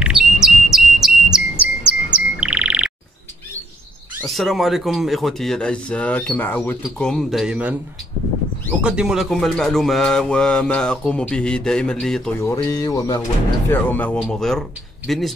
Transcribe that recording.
السلام عليكم إخوتي الأعزاء، كما عودتكم دائما أقدم لكم المعلومة وما أقوم به دائما لطيوري وما هو نافع وما هو مضر. بالنسبة.